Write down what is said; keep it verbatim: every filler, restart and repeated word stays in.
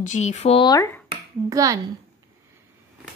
G for gun.